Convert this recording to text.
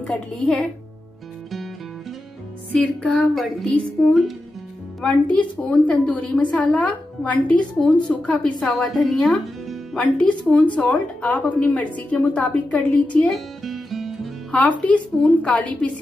कर ली है। सिरका 1 teaspoon, 1 teaspoon tandoori masala, 1 teaspoon सूखा पिसा हुआ धनिया, 1 टीस्पून सॉल्ट, आप अपनी मर्जी के मुताबिक कर लीजिए। हाफ टी स्पून काली पिसी।